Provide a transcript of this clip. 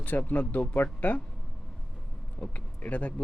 হচ্ছে আপনার দোপাট্টা। ওকে, এটা থাকবে।